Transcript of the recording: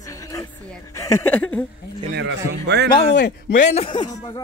Es cierto. Tiene razón. Bueno. Vamos, güey. Bueno.